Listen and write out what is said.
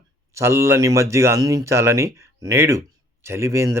చల్లని మజ్జిగ అందించాలని నేడు చలివేంద్ర.